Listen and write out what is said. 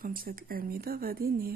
5 الأعمدة غادي.